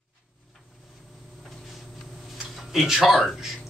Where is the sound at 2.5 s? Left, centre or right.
Centre.